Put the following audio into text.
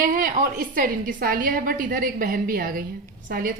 हैं और इस साइड इनकी सालिया है, बट इधर एक बहन भी आ गई है। सालिया।